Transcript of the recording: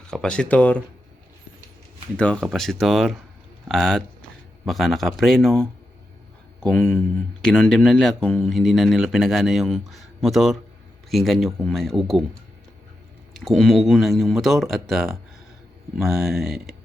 Kapasitor. Ito, kapasitor. At baka nakapreno. Kung kinondem na nila, kung hindi na nila pinagana yung motor, pakinggan nyo kung may ugong. Kung umuugong na inyong motor at may